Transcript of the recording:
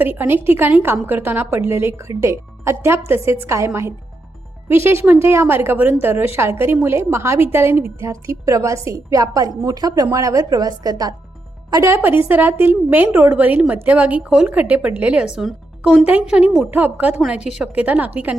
तरी अनेक ठिकाणी काम करताना पडलेले खड्डे अद्याप तसेच कायम आहेत. विशेष म्हणजे या मार्गावरून दररोज शाळकरी मुले, महाविद्यालयीन विद्यार्थी, प्रवासी, व्यापारी मोठ्या प्रमाणावर प्रवास करतात. अड्याळ परिसरातील मेन रोडवरील मध्यभागी खोल खड्डे पडलेले असून कोणत्याही क्षणी मोठा अपघात होण्याची शक्यता नागरिकांनी.